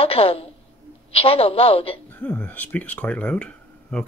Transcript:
Welcome. Channel mode. Oh, the speaker's quite loud.